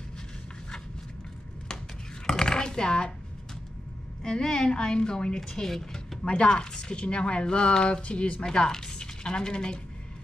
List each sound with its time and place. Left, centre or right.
2.2 s a sound: centre
4.2 s a woman's voice: centre
8.5 s speech: centre